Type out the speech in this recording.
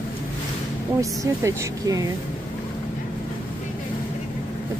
Ось сеточки.